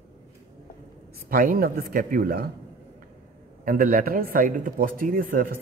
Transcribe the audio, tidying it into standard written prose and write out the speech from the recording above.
Spine of the scapula and the lateral side of the posterior surface.